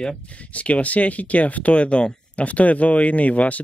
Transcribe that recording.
Η συσκευασία έχει και αυτό εδώ. Αυτό εδώ είναι η βάση.